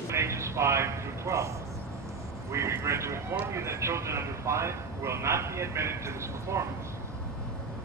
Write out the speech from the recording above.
Ages 5 through 12. We regret to inform you that children under 5 will not be admitted to this performance.